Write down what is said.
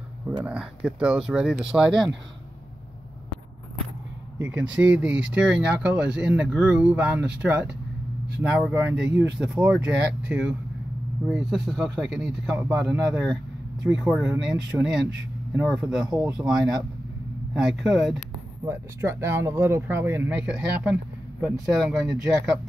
We're going to get those ready to slide in. You can see the steering knuckle is in the groove on the strut. So now we're going to use the floor jack to raise. This looks like it needs to come about another 3/4 of an inch to an inch in order for the holes to line up. And I could let the strut down a little probably and make it happen, but instead I'm going to jack up